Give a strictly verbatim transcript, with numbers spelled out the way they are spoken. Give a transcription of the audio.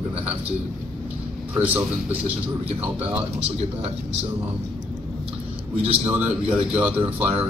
We're gonna have to put ourselves in positions where we can help out and also get back. And so um, we just know that we gotta go out there and fly our